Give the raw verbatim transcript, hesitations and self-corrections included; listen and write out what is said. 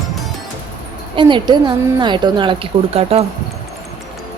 എന്നിട്ട് നന്നായിട്ടൊന്ന് ഇളക്കി കൊടുക്കാം കേട്ടോ.